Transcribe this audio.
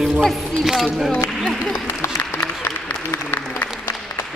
Спасибо огромное.